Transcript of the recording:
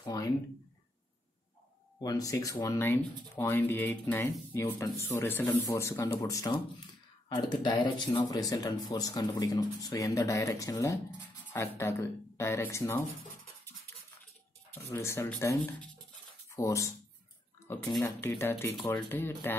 1619.89 newton. So resultant force கண்டுபிடிச்சிட்டோம். அடுத்து direction of resultant force கண்டுபிடிக்கணும். ஸோ எந்த டைரக்ஷனில் ஆக்ட் ஆகுது, direction of resultant force. ஓகேங்களா? Theta equal to tan.